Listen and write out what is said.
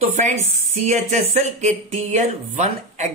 तो friends, CHSL के tier 1